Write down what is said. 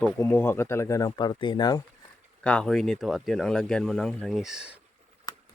Kumuha ka talaga ng parte ng kahoy nito at yun ang lagyan mo ng langis.